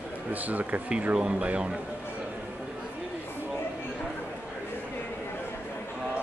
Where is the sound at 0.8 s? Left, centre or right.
Right.